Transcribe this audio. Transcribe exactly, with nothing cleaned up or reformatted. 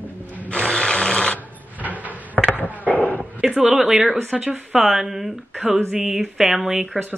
It's a little bit later. It was such a fun, cozy family Christmas.